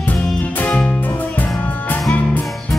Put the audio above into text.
Újra.